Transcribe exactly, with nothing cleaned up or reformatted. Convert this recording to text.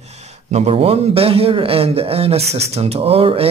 Number one, Bahir and an assistant are.